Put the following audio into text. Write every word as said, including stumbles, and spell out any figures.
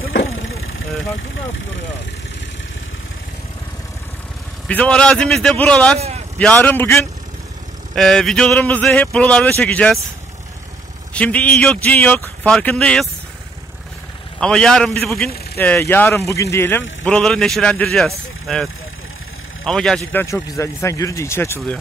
Evet. Bizim arazimiz de buralar. Yarın bugün e, videolarımızı hep buralarda çekeceğiz. Şimdi iyi yok cin yok. Farkındayız. Ama yarın biz bugün e, yarın bugün diyelim buraları neşelendireceğiz. Evet. Ama gerçekten çok güzel. İnsan görünce içi açılıyor.